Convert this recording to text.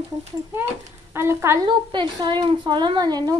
அதில் கல் உப்பு, சாரி, உங்களுக்கு சொல்ல என்ன.